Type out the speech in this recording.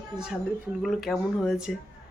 ছাদের ফুলগুলো কেমন হয়েছে।